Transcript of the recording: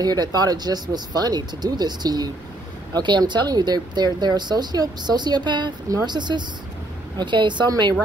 Here that thought it just was funny to do this to you. Okay, I'm telling you, they're a sociopath, narcissist. Okay, something ain't right.